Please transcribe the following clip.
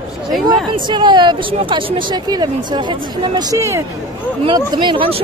ايوا بنتي راه باش ما وقعش مشاكل بنتي، حيت حنا ماشي منظمين. غنشوف.